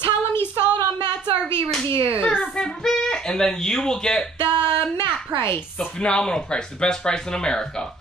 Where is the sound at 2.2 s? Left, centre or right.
Left.